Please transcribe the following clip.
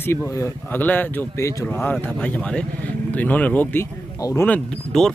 अगला जो पेज चला रहा था भाई हमारे, तो इन्होंने रोक दी और उन्होंने डोर।